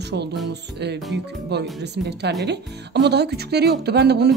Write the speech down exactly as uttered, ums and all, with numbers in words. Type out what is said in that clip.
Olduğumuz büyük boy resim defterleri ama daha küçükleri yoktu. Ben de bunu